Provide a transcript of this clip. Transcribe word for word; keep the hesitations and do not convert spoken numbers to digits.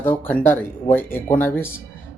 यादव खंडारे वय एकोणावीस.